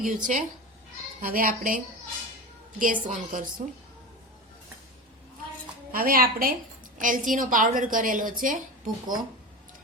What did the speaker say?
ગયું છે. હવે આપણે ગેસ ઓન કરશું. હવે આપણે એલચીનો પાવડર કરેલો છે ભૂકો.